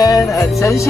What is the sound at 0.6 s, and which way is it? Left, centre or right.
Speech, left.